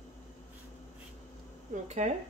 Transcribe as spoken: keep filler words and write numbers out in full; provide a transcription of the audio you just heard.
Okay.